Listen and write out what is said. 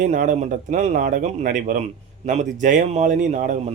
நாடக மன்றத்தினால் நாடகம் நடைபெறும். நமது ஜெயமாலினி நாடக.